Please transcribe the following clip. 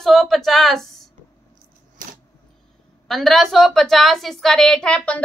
1550, 1550 इसका रेट है।